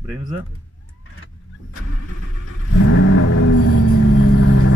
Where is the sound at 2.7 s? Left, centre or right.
Left.